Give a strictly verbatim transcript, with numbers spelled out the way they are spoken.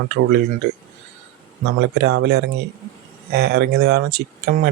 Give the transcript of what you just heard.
ഉള്ളിലുണ്ട്. നമ്മളിപ്പോൾ രാവിലെ ഇറങ്ങി ഇറങ്ങിയത് കാരണം ചിക്കൻ.